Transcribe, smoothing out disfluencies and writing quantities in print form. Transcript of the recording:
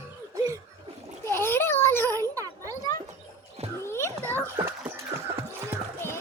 പേടി പോലെ ഉണ്ട്. എന്നാലും നീന്തും.